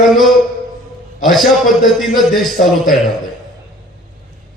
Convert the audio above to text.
मित्रांनो, अशा पद्धतीनं देश चालवता येणार नाही.